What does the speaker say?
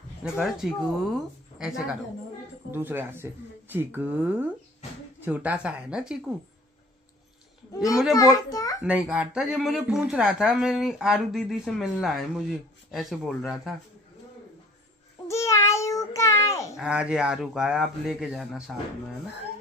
ये करो चीकू, ऐसे करो दूसरे हाथ से, चीकू छोटा सा है ना चीकू। ये मुझे बोल नहीं काटता, ये मुझे पूछ रहा था मेरी आरू दीदी से मिलना है मुझे, ऐसे बोल रहा था। जी आरू का है। हाँ जी आरू का है, आप लेके जाना साथ में, है ना।